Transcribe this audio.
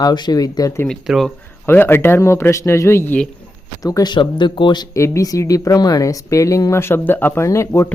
આવશે, વિદ્યાર્થી મિત્રો. હવે 18મો પ્રશ્ન જોઈએ તો કે શબ્દકોશ ABCD પ્રમાણે સ્પેલિંગમાં શબ્દ આપણને ગોઠ.